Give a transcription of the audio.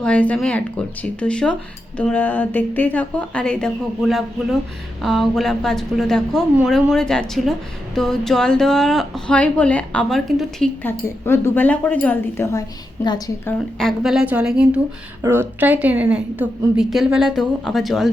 Voice আমি add করছি। তো সো তোমরা দেখতেই থাকো। আর এই দেখো গোলাপগুলো, গোলাপ গাছগুলো দেখো মরে মরে যাচ্ছিলো, তো জল দেওয়া হয় বলে আবার কিন্তু ঠিক থাকে। এবার দুবেলা করে জল দিতে হয় গাছে, কারণ একবেলা জলে কিন্তু রোদটাই টেনে নেয়। তো বিকেলবেলাতেও আবার জল।